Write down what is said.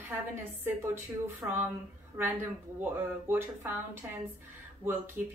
Having a sip or two from random water fountains will keep